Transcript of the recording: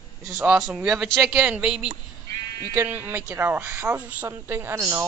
This is awesome. We have a chicken, baby. You can make it our house or something. I don't know.